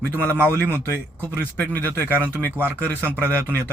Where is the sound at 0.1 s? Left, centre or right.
Left.